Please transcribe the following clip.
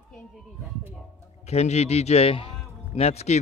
Kenji, DJ, Natsuki.